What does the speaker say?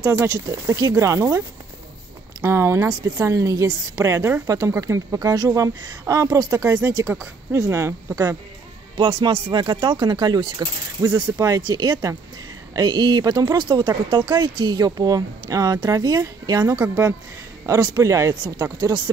Это, значит, такие гранулы. У нас специальный есть спредер, потом как-нибудь покажу вам. Просто такая, знаете, как, не знаю, такая пластмассовая каталка на колесиках. Вы засыпаете это, и потом просто вот так вот толкаете ее по траве, и оно как бы распыляется вот так вот и рассыпается.